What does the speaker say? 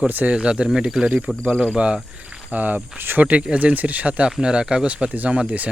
করছে, যাদের মেডিকেলের রিপোর্ট ভালো বা সঠিক এজেন্সির সাথে আপনারা কাগজপাতি জমা দিয়েছেন।